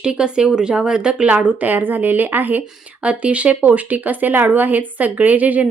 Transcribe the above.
असे ऊर्जावर्धक लाडू तयार झालेले आहे. अतिशय पौष्टिक असे लाडू आहेत. सगळे जे.